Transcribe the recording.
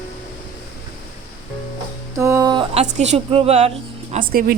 তো আজকে শুক্রবার, আজকে।